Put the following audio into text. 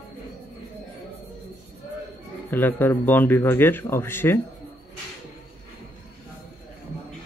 এলাকার বন বিভাগের অফিসে।